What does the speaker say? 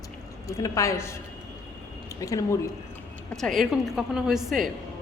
এখানে পায়েস, এখানে মুড়ি। আচ্ছা, এরকম কি কখনো হয়েছে?